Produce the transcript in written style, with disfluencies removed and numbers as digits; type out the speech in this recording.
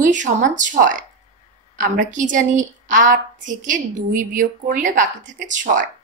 2 সমান 6। আমরা কি জানি, 8 থেকে 2 বিয়োগ করলে বাকি থাকে 6।